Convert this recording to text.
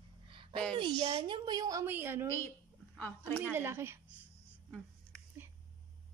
Ano yan? Yan ba yung amoy ano? 8. Oh, try natin. Amoy lalaki.